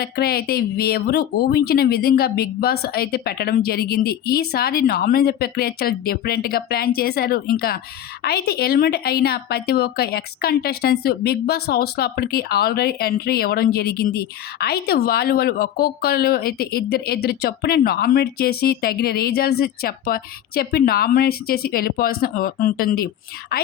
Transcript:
ప్రక్రియ అయితే ఎవరు ఊహించిన విధంగా బిగ్ బాస్ అయితే పెట్టడం జరిగింది. ఈసారి నామినేషన్ ప్రక్రియ చాలా డిఫరెంట్గా ప్లాన్ చేశారు. ఇంకా అయితే ఎలిమినేట్ అయిన ప్రతి ఒక్క ex contestants big boss house లోపలికి ఆల్రెడీ ఎంట్రీ ఇవ్వడం జరిగింది. అయితే వాళ్ళు వాళ్ళు ఒక్కొక్కరు అయితే ఇద్దరు ఇద్దరు చొప్పున నామినేట్ చేసి తగిన రీజన్స్ చెప్పి నామినేషన్ చేసి వెళ్ళిపోవాల్సి ఉంటుంది.